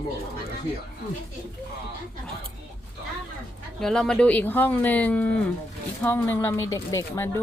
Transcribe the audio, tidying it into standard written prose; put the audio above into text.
เดี๋ยวเรามาดูอีกห้องหนึ่ง อีกห้องหนึ่งเรามีเด็กๆมาด้